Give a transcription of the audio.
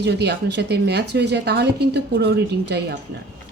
যদি আপনার সাথে ম্যাচ হয়ে যায় তাহলে কিন্তু পুরো রিডিংটাই আপনার।